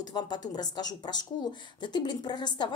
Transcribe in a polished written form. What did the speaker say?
Вот вам потом расскажу про школу. Да ты, блин, про расставание.